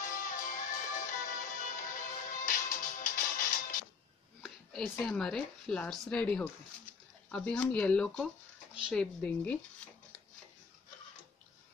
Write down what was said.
ऐसे हमारे flowers ready हो गए। अभी हम येलो को शेप देंगे।